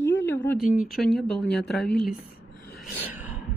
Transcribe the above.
Ели, вроде ничего не было, не отравились.